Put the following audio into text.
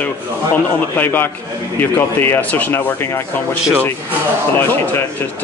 So on the playback, you've got the social networking icon, which basically allows you to